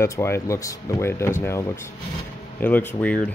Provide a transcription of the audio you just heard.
That's why it looks the way it does now. It looks weird.